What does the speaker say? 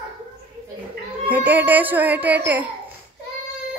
হেঁটে হেঁটে এসো, হেঁটে হেঁটে।